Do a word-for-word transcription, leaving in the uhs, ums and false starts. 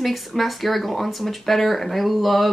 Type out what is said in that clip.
Makes mascara go on so much better, and I love